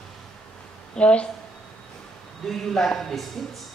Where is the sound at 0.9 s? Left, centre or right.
Left.